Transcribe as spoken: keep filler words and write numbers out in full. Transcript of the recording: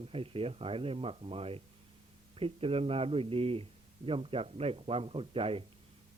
ให้เสียหายได้มากมาย พิจารณาด้วยดีย่อมจักได้ความเข้าใจ